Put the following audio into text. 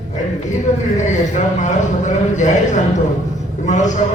आणि मी जो निर्णय घेतला, मला स्वतःला मी जाहीर सांगतो की मला.